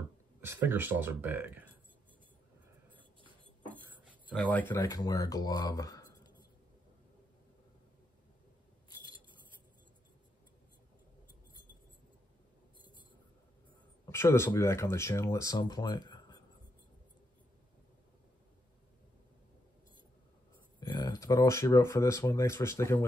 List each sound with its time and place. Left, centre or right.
0.4 s speech: centre
4.3 s speech: centre
14.0 s speech: centre
20.8 s speech: centre